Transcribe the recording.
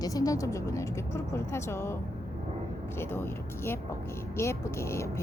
이제 생장점 주부는 이렇게 푸릇푸릇하죠. 그래도 이렇게 예쁘게 예쁘게 옆에.